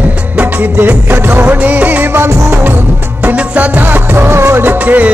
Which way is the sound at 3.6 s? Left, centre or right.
Right.